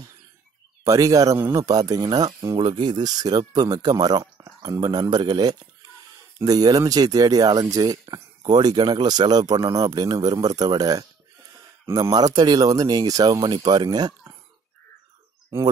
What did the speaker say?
பரிகாரம்னு பார்த்தீங்கன்னா உங்களுக்கு இது சிறப்பு மிக்க மரம். அன்பு நண்பர்களே, இந்த எலுமிச்சை தேடி அலைஞ்சு கோடிக்கணக்கில் செலவு பண்ணணும் அப்படின்னு விரும்புகிறத விட இந்த மரத்தடியில் வந்து நீங்கள் செலவு பண்ணி பாருங்கள்.